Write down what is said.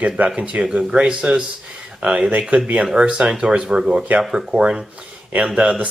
Get back into your good graces. They could be an earth sign, Taurus, Virgo, or Capricorn. And the